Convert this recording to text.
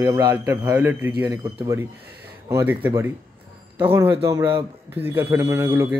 আমরা আলট্রাভায়োলেট রিজিয়নে করতে পারি, আমরা দেখতে পারি। তখন হয়তো আমরা ফিজিক্যাল ফেনোমেনাগুলোকে।